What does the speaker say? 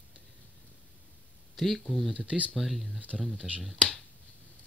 Три комнаты, три спальни на втором этаже.